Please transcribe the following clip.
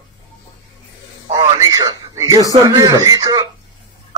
آه نيشان نيشان. Les seuls libres. جيت.